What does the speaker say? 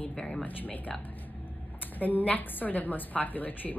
Very much makeup. The next sort of most popular treatment